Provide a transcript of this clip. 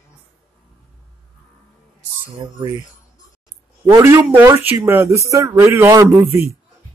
Sorry. What are you marching, man? This is a rated R movie.